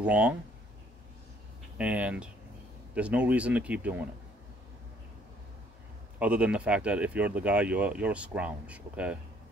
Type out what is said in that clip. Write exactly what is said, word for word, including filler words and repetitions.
Wrong, and there's no reason to keep doing it. Other than the fact that if you're the guy, you're, you're a scrounge, okay?